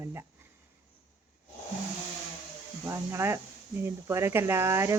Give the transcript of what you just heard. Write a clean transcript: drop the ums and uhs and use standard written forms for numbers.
അപ്പോൾ നിങ്ങളെ ഇതുപോലൊക്കെ എല്ലാവരും.